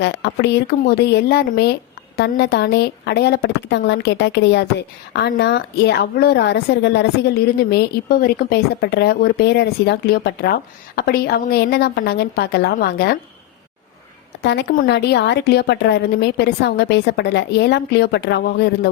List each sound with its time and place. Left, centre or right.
0.0 s a woman's voice: left
14.4 s speech: left